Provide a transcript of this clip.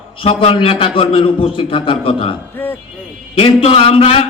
সকল নেতাকর্মীর উপস্থিত থাকার কথা, কিন্তু আমরা।